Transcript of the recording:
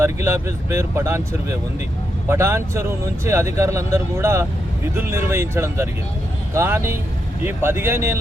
Circle office పేరు పటాన్ చెరువే ఉంది. పటాన్ చెరువు నుంచి అధికారులందరూ కూడా విధులు నిర్వహించడం జరిగింది. కానీ ఈ 15 ఏళ్ళ